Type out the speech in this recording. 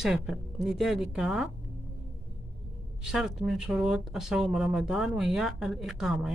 مسافر. لذلك شرط من شروط صوم رمضان وهي الإقامة.